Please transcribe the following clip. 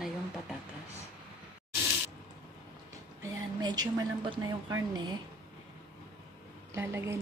Yung patatas. Ayan, medyo malambot na yung karne. Lalagay